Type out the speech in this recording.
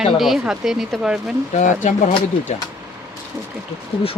Handy হাতে নিতে পারবেন। এটা চেম্বার হবে দুইটা। ওকে। খুবই।